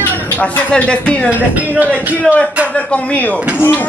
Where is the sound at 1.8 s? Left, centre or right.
Right.